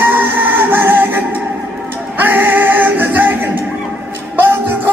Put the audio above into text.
But the